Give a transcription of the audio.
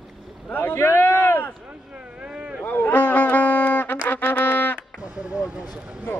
Tak jest!